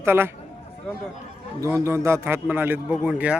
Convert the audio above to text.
त्याला दोन दोन दात हात म्हणालेत, बघून घ्या.